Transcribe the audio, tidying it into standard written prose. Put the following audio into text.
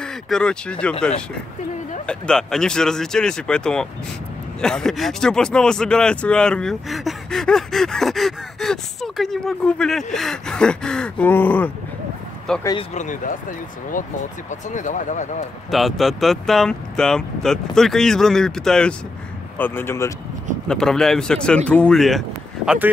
Короче, идем дальше. Ты на видос? Да, они все разлетелись, и поэтому Степа снова собирает свою армию. Сука, не могу, блядь. О. Только избранные, да, остаются? Ну вот, молодцы. Пацаны, давай, давай, давай. Та-та-та-там, там, та. Только избранные питаются. Ладно, идем дальше. Направляемся к центру улья. А ты...